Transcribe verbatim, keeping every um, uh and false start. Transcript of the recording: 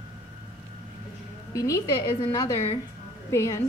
Beneath it is another band.